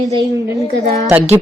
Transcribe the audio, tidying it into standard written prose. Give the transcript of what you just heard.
ఉండును కదా. తగ్గి.